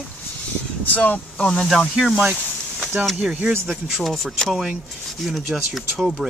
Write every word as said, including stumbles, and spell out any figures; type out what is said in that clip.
So, oh, and then down here, Mike, down here, here's the control for towing. You can adjust your tow brake.